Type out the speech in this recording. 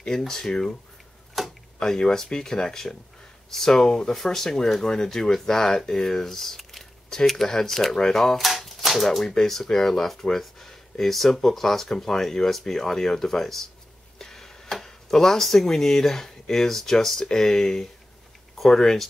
Into a USB connection. So the first thing we are going to do with that is take the headset right off so that we basically are left with a simple class compliant USB audio device. The last thing we need is just a 1/4 inch.